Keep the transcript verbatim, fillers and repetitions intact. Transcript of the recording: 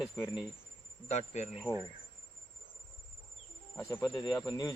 पेरणी. दाट पेरणी. हो, अशा पद्धतीने आपण नियोजन.